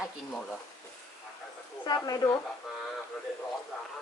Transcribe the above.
กินหมดเหรอ แซ่บไหมดู